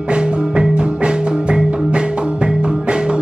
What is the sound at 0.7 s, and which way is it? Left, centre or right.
Music, right.